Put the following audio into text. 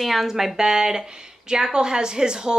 Stands, my bed. Jackal has his whole